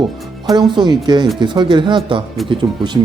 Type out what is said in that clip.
활용성 있게 이렇게 설계를 해놨다, 이렇게 좀 보시면.